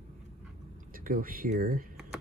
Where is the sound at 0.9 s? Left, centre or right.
Right.